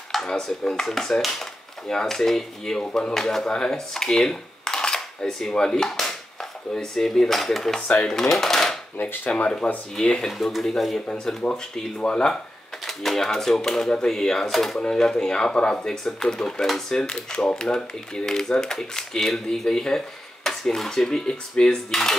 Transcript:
यहाँ से पेंसिल्स है, यहाँ से ये ओपन हो जाता है स्केल ऐसी वाली, तो इसे भी रख देते हैं साइड में। नेक्स्ट है हमारे पास ये हेलो किटी का ये pencil box steel वाला, ये यहाँ से ओपन हो जाता है, ये यहाँ से ओपन हो जाता है। यहाँ पर आप देख सकते हो दो पेंसिल, एक शॉर्पनर, एक इरेजर, एक स्केल दी गई है। इसके नीचे भी एक स्पेस दी गई।